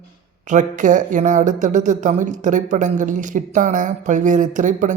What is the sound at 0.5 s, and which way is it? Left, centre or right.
Speech, right.